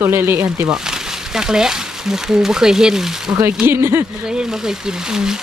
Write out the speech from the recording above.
ตัวเละๆอันติบ่ จักและบ่คูบ่เคยเห็น บ่เคยกิน บ่เคยเห็นบ่เคยกิน